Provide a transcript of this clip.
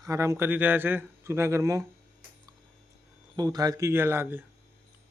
આરામ કરી રહ્યા છે જુનાગઢમાં. બહુ થાકી ગયા લાગે.